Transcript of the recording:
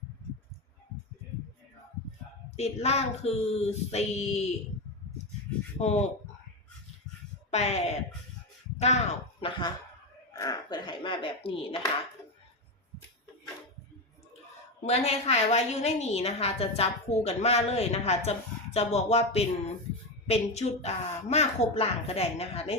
ติดล่างคือ4 6 8 9นะคะ เปิดไหมาแบบนี้นะคะ เหมือนให้ขายว่าอยู่ในนี้นะคะ จะจับคู่กันมาเลยนะคะ จะบอกว่าเป็นชุดมาครบล่างก็ได้นะคะใน